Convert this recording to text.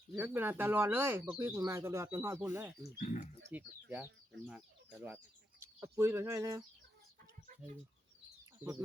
เฮ็ดมาตลอดเลยบักพริกมันมาตลอดจนฮอดพุ่นเลย พริกเสียมันมาตลอด เอาปุ๋ยไปใส่แน่ ใช่